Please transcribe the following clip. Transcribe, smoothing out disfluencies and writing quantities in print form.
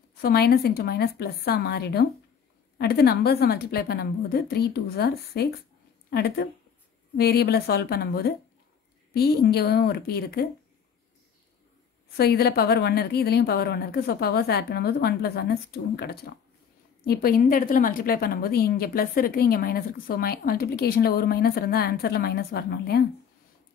So minus into minus ப்ளஸ்ஸாக மாறிடும். அடுத்து நம்பர்ஸை மல்டிப்ளை பண்ணும்போது 3 2s are 6. அடுத்து வேரியபிளை சால்வ் பண்ணும்போது பி, இங்கேயும் ஒரு பி இருக்குது. ஸோ இதில் பவர் 1 இருக்குது, இதுலேயும் பவர் 1 இருக்குது. So powers add பண்ணும்போது 1 + 1 is 2ன்னு கிடச்சிரும். இப்போ இந்த இடத்துல மல்டிப்ளை பண்ணும்போது இங்கே ப்ளஸ் இருக்குது, இங்கே மைனஸ் இருக்குது. ஸோ மல்டிப்ளிகேஷனில் ஒரு மைனஸ் இருந்தால் ஆன்சரில் மைனஸ் வரணும் இல்லையா?